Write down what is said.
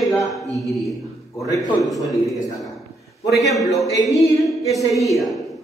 Y. ¿Correcto? El uso de la Y está acá. Por ejemplo, en ir, ¿qué sería?